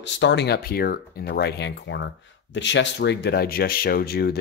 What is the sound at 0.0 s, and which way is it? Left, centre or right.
Speech, left.